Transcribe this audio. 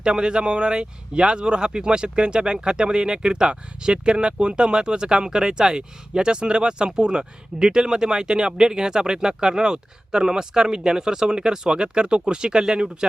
खात्यामध्ये जमा होणार आहे. याचबरोबर हा पीक विमा शेतकऱ्यांच्या बँक खात्यामध्ये येण्याकरिता शेतकऱ्यांना कोणतं महत्त्वाचं काम करायचं आहे याच्या संदर्भात संपूर्ण डिटेलमध्ये माहिती आणि अपडेट घेण्याचा प्रयत्न करणार आहोत. तर नमस्कार, मी ज्ञानेश्वर सवंडेकर स्वागत करतो कृषी कल्याण यूट्यूब.